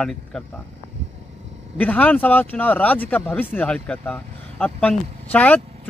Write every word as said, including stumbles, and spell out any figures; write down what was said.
करता है, विधानसभा चुनाव राज्य का भविष्य निर्धारित करता है और पंचायत।